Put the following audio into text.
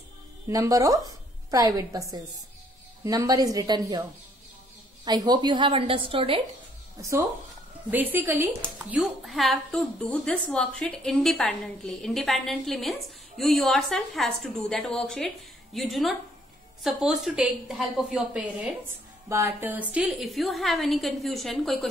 Number of private buses. Number is written here. I hope you have understood it. So basically you have to do this worksheet independently. Independently means you yourself has to do that worksheet. You do not supposed to take the help of your parents. But still if you have any confusion, कोई